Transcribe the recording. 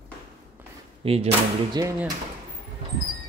Видеонаблюдение.